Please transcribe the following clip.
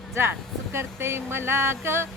जाच करते मला ग.